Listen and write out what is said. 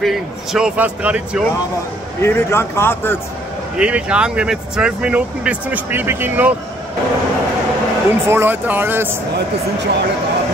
Schon fast Tradition. Ja, aber ewig lang gewartet. Ewig lang, wir haben jetzt 12 Minuten bis zum Spielbeginn noch. Voll heute alles. Heute sind schon alle da.